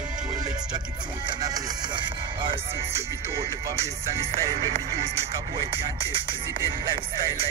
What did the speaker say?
Rolex jacket suit and a vest black. R6 we be told never miss, and the style when me use make a boy can't test. President lifestyle.